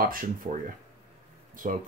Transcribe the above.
Option for you. So.